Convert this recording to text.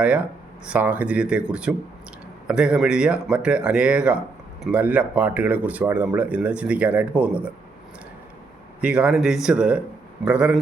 സാഹചര്യത്തെക്കുറിച്ചും അദ്ദേഹം എഴുതിയ മറ്റ് അനേക നല്ല പാട്ടുകളെക്കുറിച്ചുമാണ് നമ്മൾ ഇന്ന് ചിന്തിക്കാനായിട്ട് പോകുന്നത്. ഈ ഗാനം രചിച്ചത് ബ്രദറൻ.